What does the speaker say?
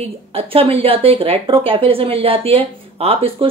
अच्छा मिल जाता है, एक रेट्रो कैफे से मिल जाती है। आप इसको।